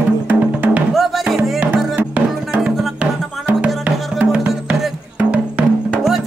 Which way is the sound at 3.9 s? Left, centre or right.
Centre.